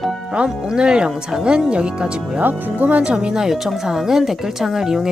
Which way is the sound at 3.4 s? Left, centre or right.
Centre.